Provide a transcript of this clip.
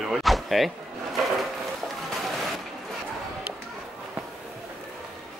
Hej.